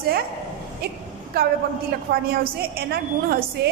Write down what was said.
એક કાવ્ય પંક્તિ લખવાની આવશે, એના ગુણ હશે.